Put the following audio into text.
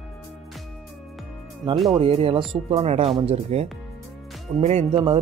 நல்ல ஒரு ஏரியாவில் சூப்பரான இடம் அமைஞ்சிருக்கு. உண்மையிலே இந்த மாதிரி.